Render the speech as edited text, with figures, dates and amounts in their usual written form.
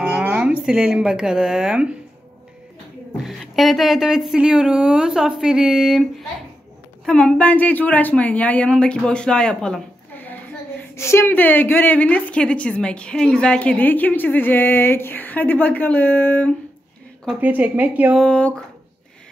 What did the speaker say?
Tamam, silelim bakalım. Evet, siliyoruz. Aferin. Tamam, bence hiç uğraşmayın ya. Yanındaki boşluğa yapalım. Şimdi göreviniz kedi çizmek. En güzel kediyi kim çizecek? Hadi bakalım. Kopya çekmek yok.